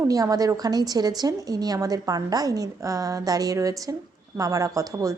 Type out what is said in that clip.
উনি আমাদের ওখানেই ছেড়েছেন। ইনি আমাদের পান্ডা, ইনি দাঁড়িয়ে রয়েছেন, মামারা কথা বলছেন।